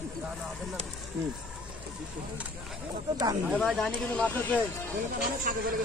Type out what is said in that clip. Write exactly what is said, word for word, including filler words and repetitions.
ভাই ডাইনি কিন্তু মাছ আছে।